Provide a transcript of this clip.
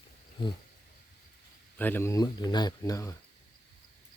ไปแล้วมันมืดอยู่ในพี่น้อง